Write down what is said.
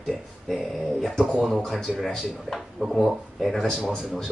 て、やっと効能を感じるらしいので、僕も、長島温泉のお